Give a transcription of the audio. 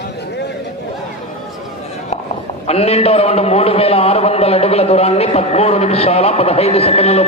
12వ round 3600 అడుగుల దూరాన్ని 13 నిమిషాల 15 సెకండ్లలో.